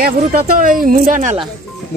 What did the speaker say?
ବୁରୁଟା ତ ଏଇ ମୁଣ୍ଡା ନାଲା।